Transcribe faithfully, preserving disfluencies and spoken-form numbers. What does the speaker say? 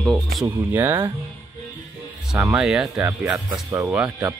Untuk suhunya sama ya, ada api atas bawah, ada.